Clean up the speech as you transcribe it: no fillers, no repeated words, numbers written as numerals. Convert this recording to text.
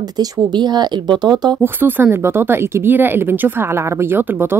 تشووا بيها البطاطا، وخصوصا البطاطا الكبيرة اللي بنشوفها على عربيات البطاطا.